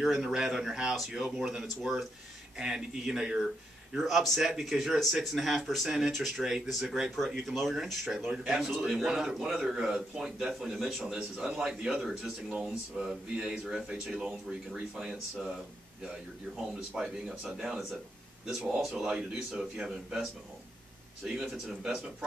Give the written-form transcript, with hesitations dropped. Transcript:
You're in the red on your house, you owe more than it's worth, and you know you're upset because you're at 6.5% interest rate. This is a great pro. You can lower your interest rate, lower your payments. Absolutely. And one other point definitely to mention on this is, unlike the other existing loans, VAs or FHA loans where you can refinance your home despite being upside down, is that this will also allow you to do so if you have an investment home. So even if it's an investment